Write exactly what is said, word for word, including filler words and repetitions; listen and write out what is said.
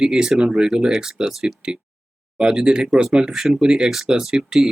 H এর মান রয়ে গেল x plus fifty. বা যদি এটা ক্রস মাল্টিপ্লিকেশন করি, x plus fifty.